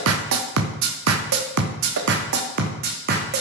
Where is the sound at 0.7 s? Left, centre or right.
Right.